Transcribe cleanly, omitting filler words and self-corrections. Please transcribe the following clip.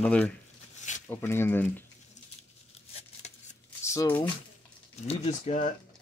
Another opening, and then so we just got.